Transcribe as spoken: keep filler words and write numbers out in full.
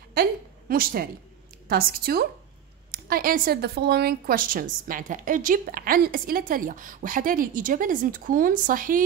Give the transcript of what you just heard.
المشتري. Task two، I answer the following questions، معناتها أجب عن الأسئلة التالية، وحذاري الإجابة لازم تكون صحيحة.